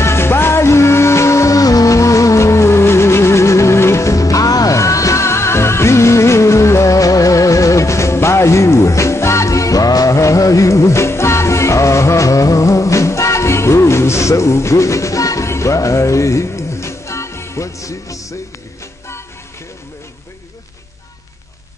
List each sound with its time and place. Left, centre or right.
0.0 s music: left